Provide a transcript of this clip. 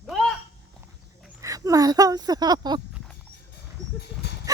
มารอบสอง